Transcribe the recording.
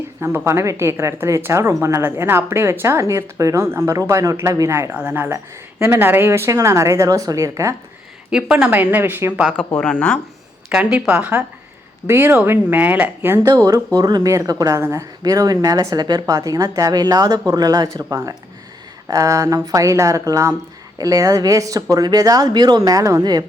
நம்ம பணம் வெட்டி வைக்கிற இடத்துல வச்சாலும் ரொம்ப நல்லது. ஏன்னா அப்படியே வச்சா நீர்த்து போயிடும், நம்ம ரூபாய் நோட்டெலாம் வீணாயிடும். அதனால் இந்தமாதிரி நிறைய விஷயங்கள் நான் நிறைய தடவை சொல்லியிருக்கேன். இப்போ நம்ம என்ன விஷயம் பார்க்க போகிறோன்னா, கண்டிப்பாக பீரோவின் மேலே எந்த ஒரு பொருளுமே இருக்கக்கூடாதுங்க. பீரோவின் மேலே சில பேர் பார்த்தீங்கன்னா தேவையில்லாத பொருளெல்லாம் வச்சுருப்பாங்க. நம்ம ஃபைலாக இருக்கலாம், இல்லை ஏதாவது வேஸ்ட்டு பொருள், இப்படி ஏதாவது பீரோ மேலே வந்து.